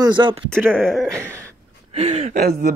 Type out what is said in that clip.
Is up today? That's the